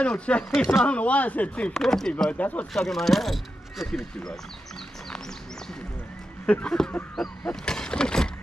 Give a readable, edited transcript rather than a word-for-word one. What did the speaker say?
No chase. I don't know why I said 250, but that's what stuck in my head. Just give me $2.